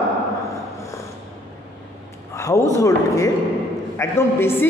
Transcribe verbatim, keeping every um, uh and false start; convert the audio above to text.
House হোল্ডকে একদম basic.